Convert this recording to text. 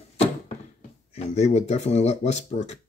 And they would definitely let Westbrook